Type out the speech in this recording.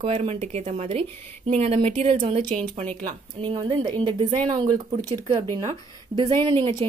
ரெக்குவயர்மெண்ட்டுக்கு ஏற்ற மாதிரி நீங்கள் அந்த மெட்டீரியல்ஸ் வந்து சேஞ்ச் பண்ணிக்கலாம். நீங்கள் வந்து இந்த டிசைனை உங்களுக்கு பிடிச்சிருக்கு அப்படின்னா டிசைனை நீங்கள் சேஞ்ச்.